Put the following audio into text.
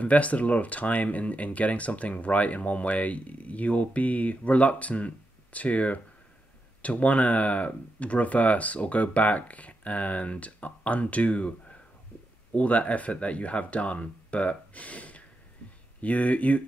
Invested a lot of time in getting something right in one way, you'll be reluctant to want to reverse or go back and undo all that effort that you have done. But you